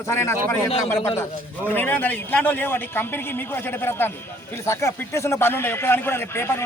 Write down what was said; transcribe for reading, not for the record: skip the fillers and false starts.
సరే నష్టపరి చేస్తాం. మేమేం ఇట్లాంటి వాళ్ళు చేయబట్టి కంపెనీకి మీకు కూడా చెడ్డ పేరు వస్తుంది. వీళ్ళు చక్కగా ఫిట్నెస్ ఉన్న బండి ఉండే ఒక్కదానికి కూడా పేపర్.